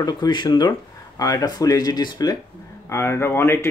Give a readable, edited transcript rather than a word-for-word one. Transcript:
খুবই সুন্দর। আর এটা full HD display, আর এটা 180।